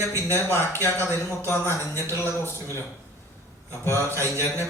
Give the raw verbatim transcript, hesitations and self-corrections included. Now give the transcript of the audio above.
പിന്നെ ബാക്കി ആ കഥയിൽ മൊത്തം ആ നനഞ്ഞിട്ടുള്ള കോസ്റ്റ്യൂമിലാണ്. അപ്പൊ ഷൈൻ ചേട്ടൻ.